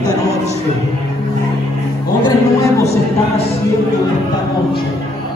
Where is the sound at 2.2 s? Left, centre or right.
Centre.